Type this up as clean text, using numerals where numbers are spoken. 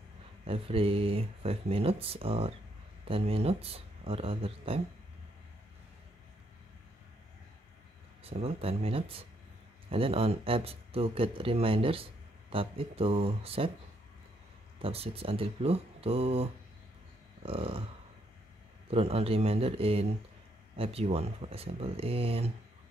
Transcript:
every 5 minutes or 10 minutes or other time. Example 10 minutes. And then on apps to get reminders, tap it to set, tap switch until blue to turn on reminder in app you want. For example, in